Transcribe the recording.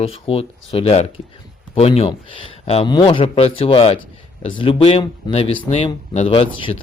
Расход солярки по ньому. Може працювати з любим навісним на 24.